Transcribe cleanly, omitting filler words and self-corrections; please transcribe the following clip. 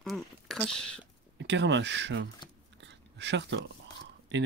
Crash. Caramache. Chartor.